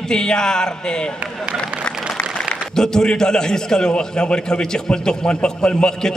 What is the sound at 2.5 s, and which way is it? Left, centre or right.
A man's voice, centre.